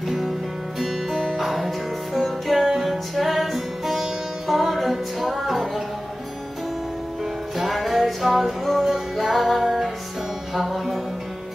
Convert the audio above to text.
I do forget it all the time that I thought would last somehow.